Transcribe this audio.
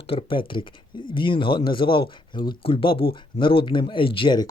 Петрик. Він називав Кульбабу народним Ейджериком.